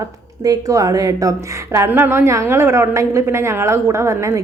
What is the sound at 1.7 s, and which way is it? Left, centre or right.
A woman's voice, right.